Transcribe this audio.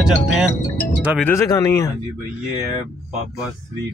चलते हैं। सब इधर से खानी है। हाँ जी भाई, ये है बाबा स्वीट।